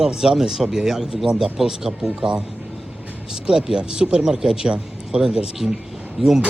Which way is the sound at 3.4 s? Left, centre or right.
Centre.